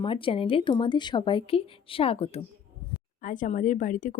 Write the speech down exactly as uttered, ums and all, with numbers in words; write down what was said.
আমার চ্যানেলে তোমাদের সবাইকে স্বাগত। আজ আমাদের বাড়িতে।